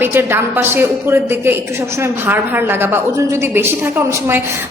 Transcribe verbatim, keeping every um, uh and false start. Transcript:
পেটের ডান পাশে উপরের দিকে একটু সবসময় ভার ভার লাগা, বা ওজন যদি বেশি থাকে অনেক সময়।